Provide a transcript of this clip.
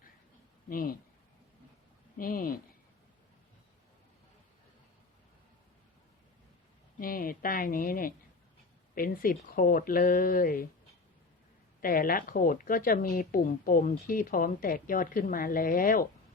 นี่ นี่ นี่ใต้นี้เนี่ย เป็น10โขดเลย แต่ละโขดก็จะมีปุ่มปมที่พร้อมแตกยอดขึ้นมาแล้ว